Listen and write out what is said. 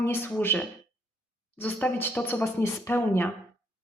Nie służy. Zostawić to, co Was nie spełnia.